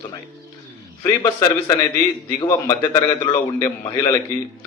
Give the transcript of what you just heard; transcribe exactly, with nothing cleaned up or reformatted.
Free bus service అనేది దిగువ మధ్య తరగతులలో ఉండే మహిళలకి.